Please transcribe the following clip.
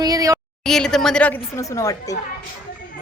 गेली तर मंदिरावर किती सुन सुन वाटते.